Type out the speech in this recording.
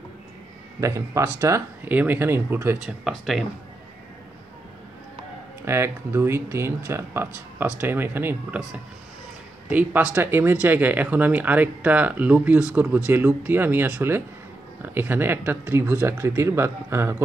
দেখেন 5টা এম এখানে ইনপুট হয়েছে, 5টা এম, 1 2 3 4 5, 5টা এম এখানে ইনপুট আছে। তো এই 5টা এম এর জায়গায় এখন আমি আরেকটা লুপ ইউজ করব, যে লুপ দিয়ে আমি আসলে এখানে একটা ত্রিভুজ আকৃতির বা